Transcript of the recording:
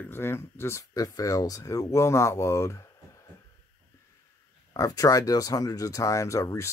See, just it fails. It will not load. I've tried this hundreds of times. I've